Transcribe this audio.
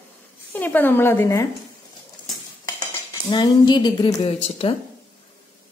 ഇനിയിപ്പോൾ നമ്മളതിനെ 90 ഡിഗ്രി ഉപയോഗിച്ചിട്ട്.